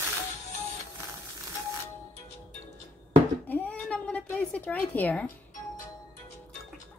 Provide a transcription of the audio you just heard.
And I'm gonna place it right here.